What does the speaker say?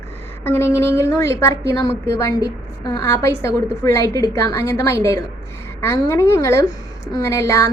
അങ്ങനെ എങ്ങനെയെങ്കിലും നുള്ളി പറക്കി നമുക്ക് വണ്ടി ആ പൈസ കൊടുത്ത് ഫുള്ളായിട്ട് എടുക്കാം, അങ്ങനത്തെ മൈൻഡായിരുന്നു. അങ്ങനെ ഞങ്ങൾ അങ്ങനെ എല്ലാം.